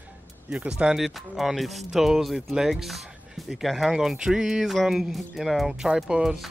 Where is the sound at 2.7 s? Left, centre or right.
Centre.